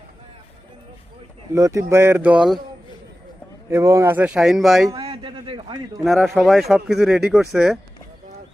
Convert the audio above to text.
লতিফ ভাইয়ের দল এবং আছে শাহিন ভাই। এনারা সবাই সব কিছু রেডি করছে।